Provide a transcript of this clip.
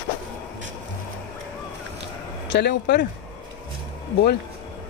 चलें ऊपर, बोल।